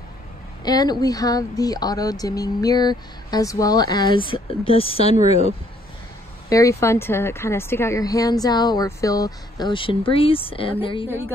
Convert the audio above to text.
And we have the auto dimming mirror as well as the sunroof. Very fun to kind of stick out your hands out or feel the ocean breeze. And there you go.